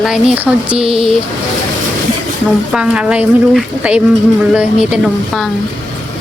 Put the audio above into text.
อะไรนี่ข้าวจี ขนมปังอะไรไม่รู้เต็มหมดเลย มีแต่ขนมปัง